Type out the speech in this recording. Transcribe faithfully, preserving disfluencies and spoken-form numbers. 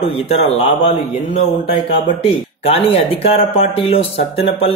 ఇతర లాభాలు ఎన్నో ఉంటాయి కాబట్టి. కానీ అధికార పార్టీలో సత్తెనపల్లి.